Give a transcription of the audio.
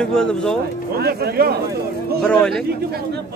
Bo'ldi buzov. Bir oylik.